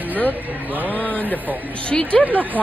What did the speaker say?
Looked wonderful. She did look